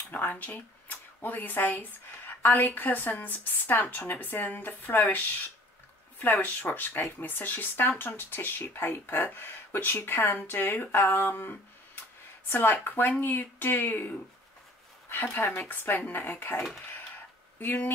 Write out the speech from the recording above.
Not Angie, all these A's. Ali Cousins stamped on it. It was in the Flourish swatch she gave me. So she stamped onto tissue paper, which you can do. So like when you do, I hope I'm explaining it okay. You